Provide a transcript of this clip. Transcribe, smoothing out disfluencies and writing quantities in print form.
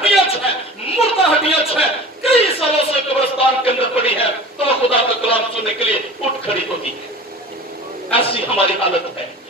हड्डियां हैं, मुर्दा हड्डियां हैं, कई सालों से कब्रिस्तान के अंदर पड़ी है, तो खुदा का कलाम सुनने के लिए उठ खड़ी होती है। ऐसी हमारी हालत है।